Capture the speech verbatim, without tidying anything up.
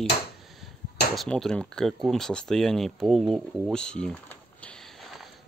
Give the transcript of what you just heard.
Посмотрим, в каком состоянии полуоси.